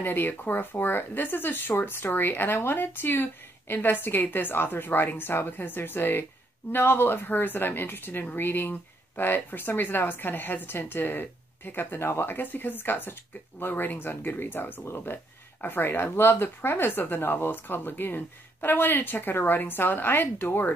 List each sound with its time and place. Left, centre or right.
0.0 s a woman's voice: left